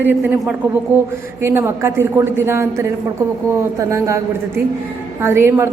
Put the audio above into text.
ಅಂತ ನೆನಪು ಮಾಡ್ಕೋಬೇಕು, ಏನು ನಮ್ಮ ಅಕ್ಕ ತೀರ್ಕೊಂಡಿದ್ದ ದಿನ ಅಂತ ನೆನಪು ಮಾಡ್ಕೋಬೇಕು ಅಂತ ಅನ್ನಂಗೆ ಆಗ್ಬಿಡ್ತೈತಿ. ಆದ್ರೆ ಏನು.